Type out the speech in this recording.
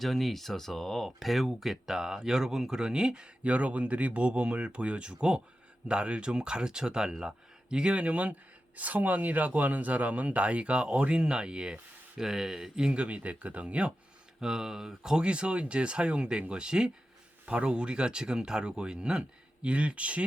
있어서 배우겠다. 여러분, 그러니 여러분들이 모범을 보여주고 나를 좀 가르쳐 달라. 이게 왜냐면 성왕이라고 하는 사람은 나이가 어린 나이에 임금이 됐거든요. 거기서 이제 사용된 것이 바로 우리가 지금 다루고 있는 일취.